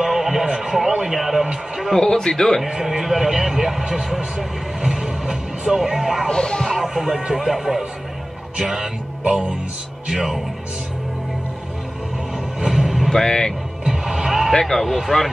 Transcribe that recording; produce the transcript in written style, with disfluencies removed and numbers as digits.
Almost crawling at him. What's he doing? He's going to do that again. Yeah, just for a second. So, wow, what a powerful leg kick that was. Jon Bones Jones. Bang. That guy walked right